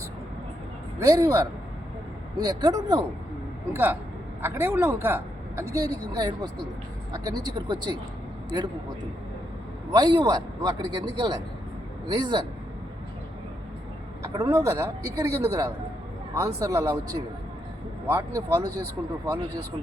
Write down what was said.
Where you are? నువ్వు ఎక్కడున్నావు? ఇంకా అక్కడే ఉన్నావు ఇంకా. అందుకే నీకు ఇంకా ఏడుపు వస్తుంది. అక్కడి నుంచి ఇక్కడికి వచ్చి ఏడుపు పోతుంది. Why you are? నువ్వు అక్కడికి ఎందుకు వెళ్ళాలి? రీజన్. అక్కడ ఉన్నావు కదా, ఇక్కడికి ఎందుకు రావాలి? ఆన్సర్లు అలా వచ్చేవి. వాటిని ఫాలో చేసుకుంటూ ఫాలో చేసుకుంటూ.